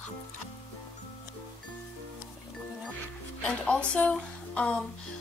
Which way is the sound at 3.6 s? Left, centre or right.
Centre.